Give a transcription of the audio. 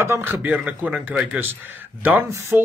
Dan gebeur in 'n koninkryk is, dan volg